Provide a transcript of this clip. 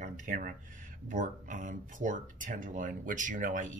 On camera, pork tenderloin, which you know I eat.